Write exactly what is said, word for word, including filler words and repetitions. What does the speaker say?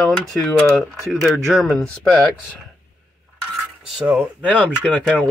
To, uh, to their German specs. So now I'm just gonna kinda